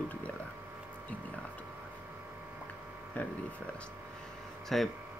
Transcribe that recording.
Together in the afterlife. Heard it here first. So.